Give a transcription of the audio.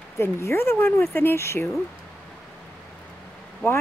Then you're the one with an issue. Why